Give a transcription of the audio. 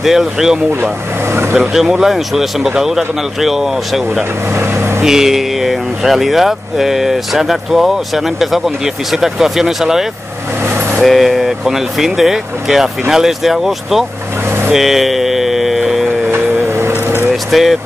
Del río Mula en su desembocadura con el río Segura. Y en realidad se han empezado con 17 actuaciones a la vez, con el fin de que a finales de agosto esté